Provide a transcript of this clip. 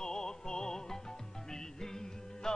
とみんな。